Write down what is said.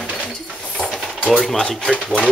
Laura's magic trick 1.